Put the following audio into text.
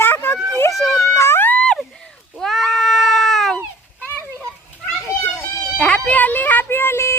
দেখো কি সুন্দর, wow! Happy Holi, happy Holi.